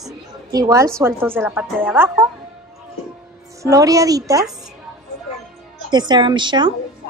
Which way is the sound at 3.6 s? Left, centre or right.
Centre.